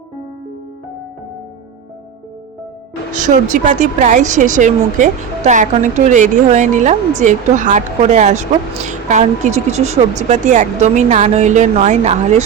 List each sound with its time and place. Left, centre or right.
3.1 s speech: right